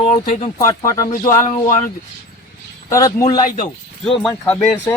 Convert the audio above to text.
વાળું થઈ ગયું ફટફટ. અમે જો હાલ હું તરત મૂળ લાવી દઉં. જો મને ખબર છે.